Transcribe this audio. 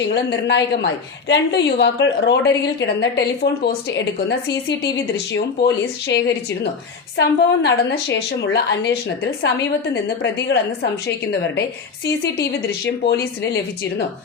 നിർണായകമായി. രണ്ടു യുവാക്കൾ റോഡരികിൽ കിടന്ന ടെലിഫോൺ പോസ്റ്റ് എടുക്കുന്ന CCTV ദൃശ്യവും പോലീസ് ശേഖരിച്ചിരുന്നു. സംഭവം നടന്ന ശേഷമുള്ള അന്വേഷണത്തിൽ സമീപത്ത് നിന്ന് പ്രതികളെന്ന് സംശയിക്കുന്നവരുടെ CCTV ദൃശ്യം പോലീസിന് ലഭിച്ചിരുന്നു.